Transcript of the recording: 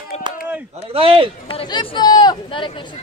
Darek, dajesz! Darek, szybko! Darek, najszybciej.